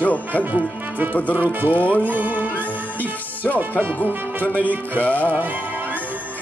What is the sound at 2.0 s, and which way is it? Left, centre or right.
Music, right.